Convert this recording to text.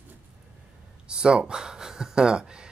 So,